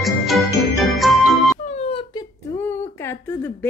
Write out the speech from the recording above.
Ô, Pituca, tudo bem?